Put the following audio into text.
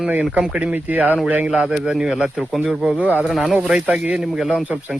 Income ಕಡಿಮೆ ಐತಿ, ಯಾರು ಉಳಿಯಂಗಿಲ್ಲ, ಅದ ನೀವೆಲ್ಲ ತಿಳ್ಕೊಂಡಿರ್ಬೋದು. ಆದ್ರೆ ನಾನು ಒಬ್ಬ ರೈತಾಗಿ ನಿಮ್ಗೆಲ್ಲ ಒಂದ್ ಸ್ವಲ್ಪ.